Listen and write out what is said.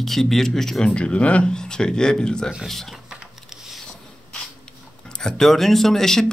2, 1, 3 öncülünü söyleyebiliriz arkadaşlar. Evet, dördüncü sorumuz eşit.